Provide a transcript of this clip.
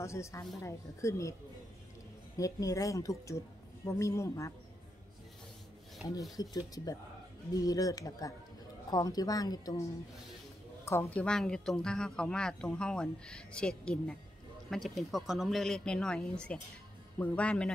สื่อสารบ่ได้ก็คือเน็ต เน็ตนี่แรงทุกจุด บ่มีมุมอับ อันนี้คือจุดที่แบบดีเลิศ แล้วก็ของที่วางอยู่ตรงทางเฮาเข้ามา ตรงเฮาเช็คอินน่ะ มันจะเป็นพวกขนมเล็กๆ น้อยๆ จั่งซี้ มื้อวานแม่น้อย